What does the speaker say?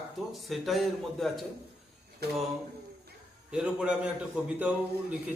তো সেটাই এর মধ্যে আছে। তো এর উপরে আমি একটা কবিতাও লিখেছি।